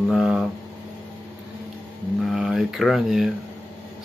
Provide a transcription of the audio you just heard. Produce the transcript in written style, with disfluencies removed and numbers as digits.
На экране.